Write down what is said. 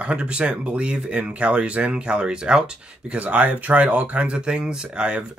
100% believe in calories in, calories out, because I have tried all kinds of things. I have